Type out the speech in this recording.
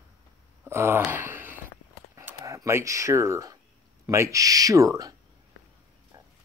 Make sure